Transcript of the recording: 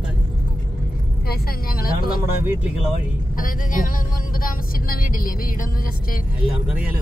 നമ്മുടെ വീട്ടിലേക്കുള്ള വഴി. അതായത് ഞങ്ങൾ മുൻപ് താമസിച്ചിരുന്ന വീടില്ലേ, വീടൊന്ന് ജസ്റ്റ് എല്ലാവർക്കും അറിയാലോ.